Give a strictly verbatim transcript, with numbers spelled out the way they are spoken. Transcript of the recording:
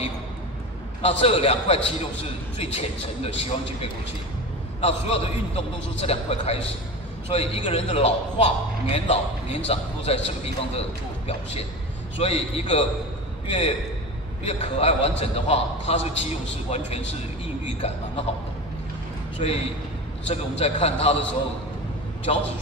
骨。那这两块肌肉是最浅层的斜方肌、背阔肌。那所有的运动都是这两块开始，所以一个人的老化、年老、年长都在这个地方的做表现。所以一个越越可爱完整的话，它这个肌肉是完全是孕育感蛮好的。所以这个我们在看它的时候，脚趾。